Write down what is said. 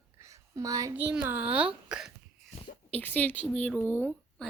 마지막 엑셀TV로.